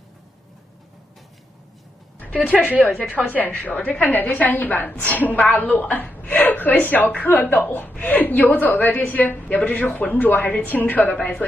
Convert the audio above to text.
这个确实有一些超现实了，这看起来就像一碗青蛙卵和小蝌蚪游走在这些也不知是浑浊还是清澈的白色。